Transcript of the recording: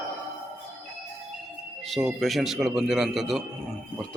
So ಪೇಷಂಟ್ಸ್ಗಳು ಬಂದಿರೋಂಥದ್ದು ಬರ್ತಾ.